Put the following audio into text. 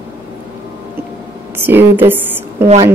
Do this one.